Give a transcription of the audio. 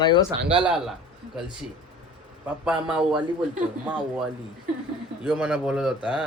यो सांगायला आला कलशी, पप्पा माऊवाली बोलतो, माऊवाली. यो म्हणा बोलत होता.